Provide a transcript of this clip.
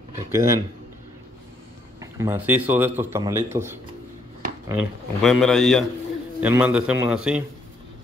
Que queden macizos estos tamalitos. Miren, como pueden ver ahí ya nomás le hacemos así.